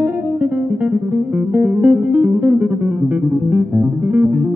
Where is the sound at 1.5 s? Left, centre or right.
Right.